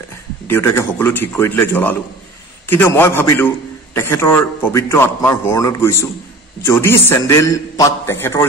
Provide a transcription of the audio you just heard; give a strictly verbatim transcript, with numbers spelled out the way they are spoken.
দেউতাকে সকলো ঠিক কৰি দিলে, জ্বলালো। কিন্তু মই ভাবিলো, তেখেতৰ পবিত্ৰ আত্মাৰ সোঁৱৰণত গৈছো, যদি চেণ্ডেল পাত তেখেতৰ।